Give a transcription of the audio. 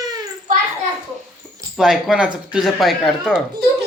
पाय कोणाचं? तुझं पाय काढतो.